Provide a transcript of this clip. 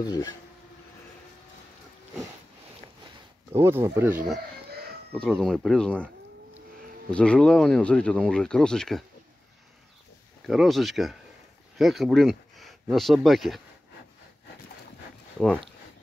Здесь. Вот она порезана. Вот, родная моя, порезана. Зажила у нее, смотрите, там уже коросочка. Коросочка. Как, блин, на собаке. Вон.